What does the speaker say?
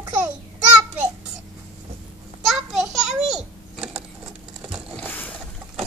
Okay, stop it. Stop it, Harry.